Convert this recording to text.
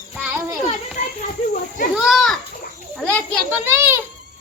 ડાયો હે. જો હવે કેતો નહીં.